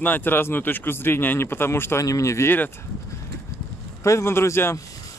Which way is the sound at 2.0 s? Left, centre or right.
Left.